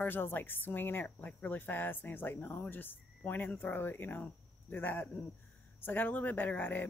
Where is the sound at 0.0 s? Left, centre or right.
Left.